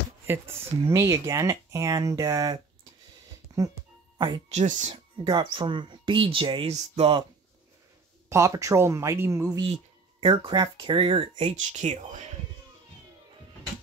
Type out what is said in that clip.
It's me again, and I just got from BJ's the Paw Patrol Mighty Movie Aircraft Carrier HQ.